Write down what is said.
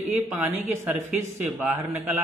ये पानी के सरफेस से बाहर निकल।